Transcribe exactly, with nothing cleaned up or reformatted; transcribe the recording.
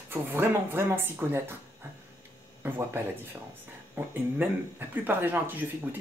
Faut vraiment, vraiment s'y connaître. Hein. On ne voit pas la différence. Et même la plupart des gens à qui je fais goûter